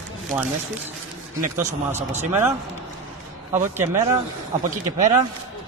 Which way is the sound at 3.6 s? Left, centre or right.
Centre.